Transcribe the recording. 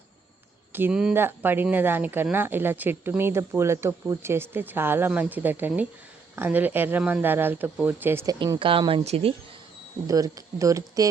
కింద పడిన దానికన్నా ఇలా చెట్టు మీద పూలతో పూజ చేస్తే చాలా మంచిదటండి. అందులో ఎర్ర మందారాలతో పూజ చేస్తే ఇంకా మంచిది. దొరికితే.